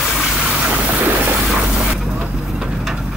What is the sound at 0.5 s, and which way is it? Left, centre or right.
Boat, right.